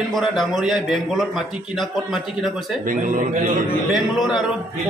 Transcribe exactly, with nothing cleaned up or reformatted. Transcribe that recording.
বৰা ডাঙৰীয়াই বেংগলত মাটি কিনা, ক'ত মাটি কিনা কৈছে? বেংগলোৰ। বেংগলোৰ আৰু।